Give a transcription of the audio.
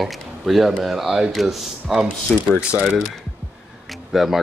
But yeah, man, I'm super excited that my